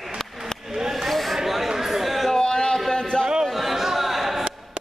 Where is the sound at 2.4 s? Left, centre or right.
Left.